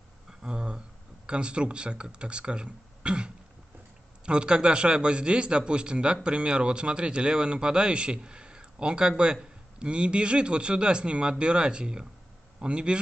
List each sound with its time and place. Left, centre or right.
0.3 s speech: centre
4.3 s speech: right